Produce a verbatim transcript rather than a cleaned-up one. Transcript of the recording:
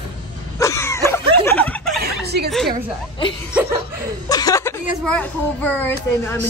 She gets camera shy. Because we're at Culver's and I'm